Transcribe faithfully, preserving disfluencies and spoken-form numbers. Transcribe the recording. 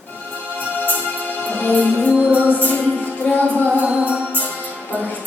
В гаю роси трава.